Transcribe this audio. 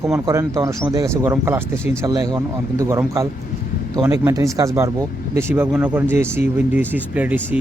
করেন তো অনেক সময় দেখা গেছে গরমকাল আসতেছে ইনশাল্লাহ, এখন কিন্তু গরমকাল, তো অনেক মেনটেন্যান্স কাজ বাড়বো। বেশিরভাগ মনে করেন যে AC, window AC, split AC.